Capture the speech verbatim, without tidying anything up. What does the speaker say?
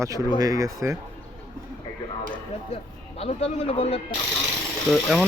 শুরু হয়ে গেছে। তো এমন।